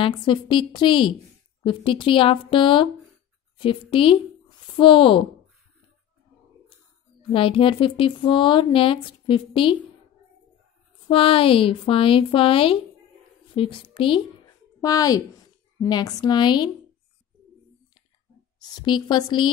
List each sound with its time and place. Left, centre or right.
0.0 s a woman's voice: centre
7.2 s speech: centre
11.1 s a woman's voice: left
18.6 s a woman's voice: centre